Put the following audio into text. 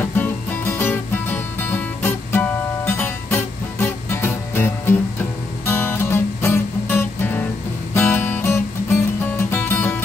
(no speech)